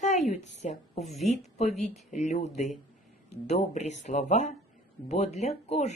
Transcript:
Усміхаються у відповідь люди. Добрі слова, бо для кожного.